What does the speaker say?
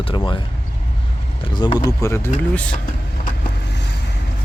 Тримає. Так, заведу, передивлюсь.